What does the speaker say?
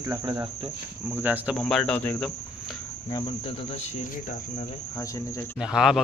लाकडं टाकतोय, मग जास्त भंबारटा होतो एकदम. आणि आपण त्यात आता शेणी टाकणार आहे. हा शेणीचा आणि हा बघा.